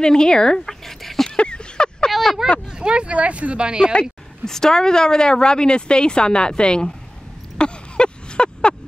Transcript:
In here. Ellie, where's the rest of the bunny, Ellie? Storm is over there rubbing his face on that thing.